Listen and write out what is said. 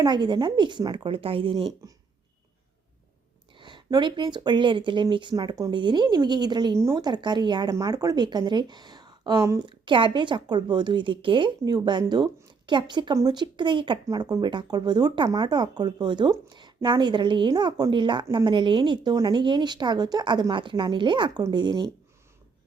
ಚೆನ್ನಾಗಿ ಇದನ್ನು ಮಿಕ್ಸ್ ಮಾಡ್ಕೊಳ್ತಾ ಇದ್ದೀನಿ. ನೋಡಿ ಫ್ರೆಂಡ್ಸ್, ಒಳ್ಳೆ ರೀತಿಯಲ್ಲೇ ಮಿಕ್ಸ್ ಮಾಡ್ಕೊಂಡಿದ್ದೀನಿ. ನಿಮಗೆ ಇದರಲ್ಲಿ ಇನ್ನೂ ತರಕಾರಿ ಆ್ಯಡ್ ಮಾಡ್ಕೊಳ್ಬೇಕಂದ್ರೆ ಕ್ಯಾಬೇಜ್ ಹಾಕ್ಕೊಳ್ಬೋದು. ಇದಕ್ಕೆ ನೀವು ಬಂದು ಕ್ಯಾಪ್ಸಿಕಮ್ನು ಚಿಕ್ಕದಾಗಿ ಕಟ್ ಮಾಡ್ಕೊಂಡ್ಬಿಟ್ಟು ಹಾಕ್ಕೊಳ್ಬೋದು, ಟಮಾಟೊ ಹಾಕ್ಕೊಳ್ಬೋದು. ನಾನು ಇದರಲ್ಲಿ ಏನೂ ಹಾಕ್ಕೊಂಡಿಲ್ಲ. ನಮ್ಮ ಮನೇಲಿ ಏನಿತ್ತು, ನನಗೇನು ಇಷ್ಟ ಆಗುತ್ತೋ ಅದು ಮಾತ್ರ ನಾನಿಲ್ಲಿ ಹಾಕ್ಕೊಂಡಿದ್ದೀನಿ.